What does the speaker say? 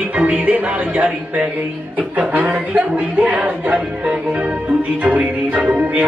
کڑی دے نال یاری پے گئی، اک آن دی کڑی دے نال یاری پے گئی، دوجی چوری دی بندوق۔